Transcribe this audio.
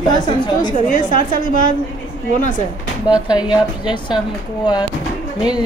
थोड़ा संतोष करिए, 60 साल के बाद बोनस है। बात है, आप जैसा हमको मिल।